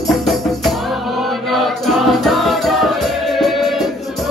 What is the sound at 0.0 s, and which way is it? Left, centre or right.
Music, centre.